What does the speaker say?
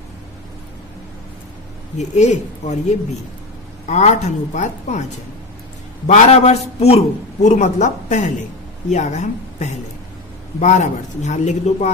ये ए और ये बी, 8:5 है। 12 वर्ष पूर्व, पूर्व मतलब पहले, ये आ गए हम पहले 12 वर्ष, यहां लिख दो।